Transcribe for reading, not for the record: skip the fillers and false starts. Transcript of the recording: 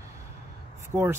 Of course,